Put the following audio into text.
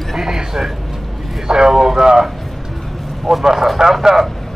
Vidi se ovoga odmah sa starta.